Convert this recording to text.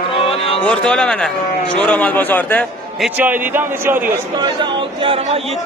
O'rtoqlar, mana Sho'romol bozorida necha oylikdan necha oylikgacha? Oydan 6,5 oy, 7.